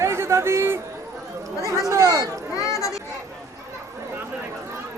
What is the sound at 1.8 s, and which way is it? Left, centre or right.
Speech, right.